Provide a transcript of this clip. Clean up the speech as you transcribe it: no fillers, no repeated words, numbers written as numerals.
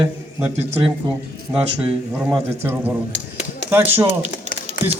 На підтримку нашої громади тероборони. Так що.